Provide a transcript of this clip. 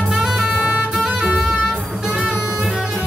(no speech)